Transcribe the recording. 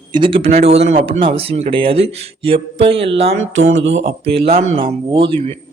இதுக்கு பின்னாடி ஓதணும் அப்படின்னு அவசியம் கிடையாது. எப்போ எல்லாம் தோணுதோ அப்போ எல்லாம் நாம் ஓதி.